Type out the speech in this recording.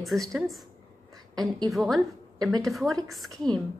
Existence and evolve a metaphoric scheme.